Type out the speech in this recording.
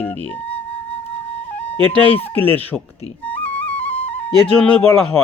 দিয়ে। এটাই স্কিলের শক্তি। এজন্যই বলা হয়।